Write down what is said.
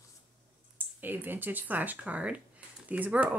A vintage flashcard. These were